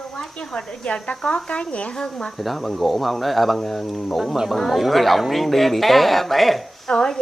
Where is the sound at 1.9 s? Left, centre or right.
Left.